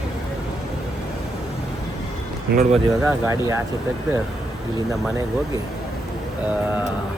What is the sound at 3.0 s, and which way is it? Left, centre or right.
Speech, centre.